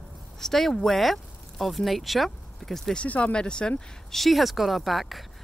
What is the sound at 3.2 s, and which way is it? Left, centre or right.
Speech, left.